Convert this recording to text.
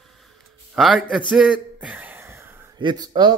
All right, that's it. It's up.